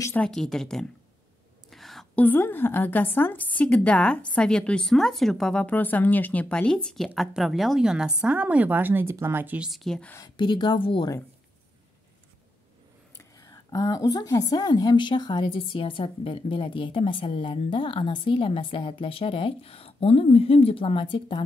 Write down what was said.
İştirak edirdi. Uzun Гасан всегда, советуясь с матерью по вопросам внешней политики, отправлял ее на самые важные дипломатические переговоры. Uzun Həsən həmişə xarici siyasət, belə deyək də, məsələlərində anası ilə məsləhətləşərək onu mühüm diplomatik.